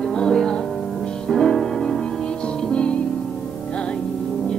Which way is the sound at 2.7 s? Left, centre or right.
Left.